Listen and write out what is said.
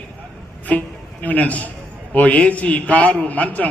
Convenience, ఓ AC, car, మంచం.